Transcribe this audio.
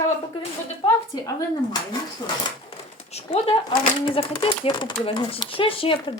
Поки він буде по акції, але немає. Ну що ж, шкода, але мені захотілося, я купила. Значить, що ще я придбала?